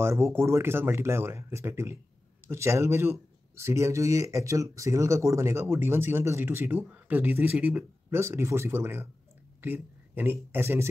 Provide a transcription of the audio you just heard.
और वो code word के साथ मल्टीप्लाई हो रहा है रिस्पेक्टिवली। तो चैनल में जो CDM जो ये एक्चुअल सिग्नल का कोड बनेगा वो D1C1 plus D2C2 plus D3C2 plus D4C4 बनेगा। क्लियर? यानी S यानी।